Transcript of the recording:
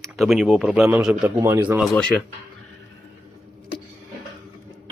To by nie było problemem, żeby ta guma nie znalazła się.